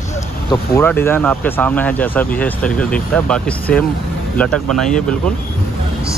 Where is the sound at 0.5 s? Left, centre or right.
Centre.